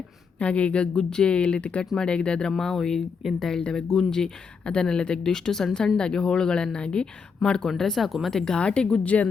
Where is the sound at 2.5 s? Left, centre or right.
Centre.